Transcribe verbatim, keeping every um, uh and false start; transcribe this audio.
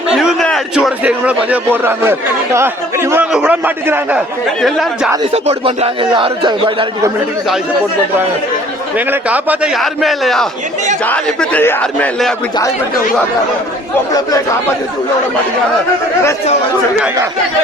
இவங்க அடிச்சு உடச்சு எங்களை பதிய போடுறாங்க. ஆ, இவங்க விட மாட்டேங்கிறாங்க. எல்லாரும் ஜாதி சப்போர்ட் பண்றாங்க. எல்லாரும் மைனாரிட்டி கம்யூனிட்டிக்கு ஜாதி சப்போர்ட் பண்றாங்க. எங்களை காப்பாத்த யாருமே இல்லையா? ஜாதி பிரச்சனை யாருமே இல்லையா? அப்படி ஜாதி பிரச்சனை உருவாக்குறாங்க. பொம்பளை பிள்ளைய காப்பாத்தி வச்சு உள்ள விட மாட்டேங்கிறாங்க. ட்ரெஸ் வச்சிருக்காங்க.